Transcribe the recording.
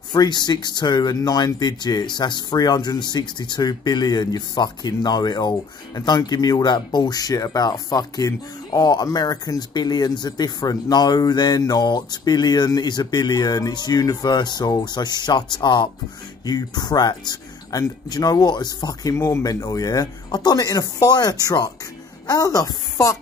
362 and 9 digits, that's 362 billion, you fucking know it all. And don't give me all that bullshit about fucking, oh, Americans' billions are different. No, they're not. Billion is a billion, it's universal, so shut up, you prat. And do you know what? It's fucking more mental, yeah? I've done it in a fire truck. How the fuck